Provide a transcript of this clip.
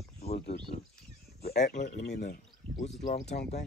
Was the antler? I mean, what's the long tongue thing?